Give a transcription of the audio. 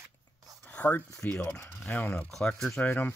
Hartfield. I don't know, collector's item.